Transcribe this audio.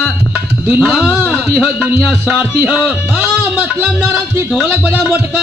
दुनिया मतलबी हो, दुनिया स्वार्थी हो। हाँ, मतलब ना रहती ढोलक बजा मोटका।